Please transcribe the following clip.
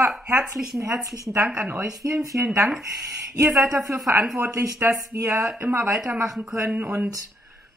Herzlichen, herzlichen Dank an euch. Vielen, vielen Dank. Ihr seid dafür verantwortlich, dass wir immer weitermachen können und